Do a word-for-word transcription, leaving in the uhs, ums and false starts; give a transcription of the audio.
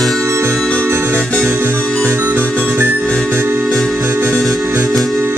(no speech)